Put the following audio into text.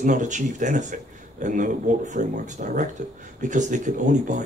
Not achieved anything in the Water Frameworks Directive because they can only buy.